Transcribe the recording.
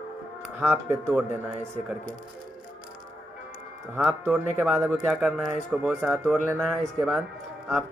Half पे तोड़ देना है ऐसे करके। तो हाफ तोड़ने के बाद आपको क्या करना है, इसको बहुत सारा तोड़ लेना है। इसके बाद आप।